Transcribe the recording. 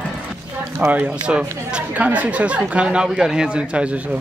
All right, you all, so kind of successful, kind of not. We got a hand sanitizer, so.